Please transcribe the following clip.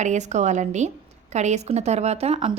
కడిగేసుకోవాలండి. కడిగేసుకున్న తర్వాత అందులో